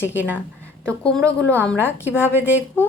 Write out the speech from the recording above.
কিনা। তো কুমড়োগুলো আমরা কিভাবে দেখব?